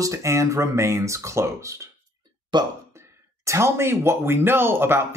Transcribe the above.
And remains closed. Bo, tell me what we know about